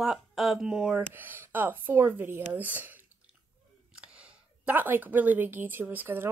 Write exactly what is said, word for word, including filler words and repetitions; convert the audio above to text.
Lot of more uh, four videos. Not like really big YouTubers, because I don't.